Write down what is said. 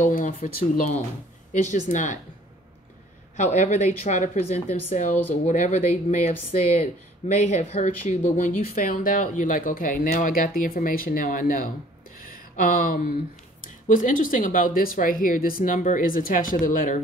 Go on for too long. It's just not. However they try to present themselves or whatever they may have said may have hurt you, but when you found out, you're like, okay, now I got the information, now I know. What's interesting about this right here, this number is attached to the letter